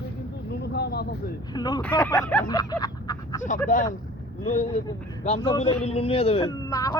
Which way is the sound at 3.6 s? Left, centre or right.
Left.